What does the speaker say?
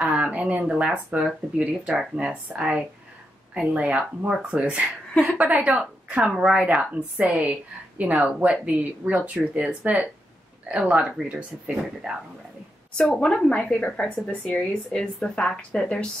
And in the last book, The Beauty of Darkness, I lay out more clues, but I don't come right out and say, you know, what the real truth is, but a lot of readers have figured it out already. So one of my favorite parts of the series is the fact that there's